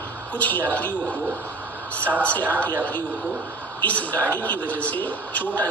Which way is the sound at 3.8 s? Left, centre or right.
Left.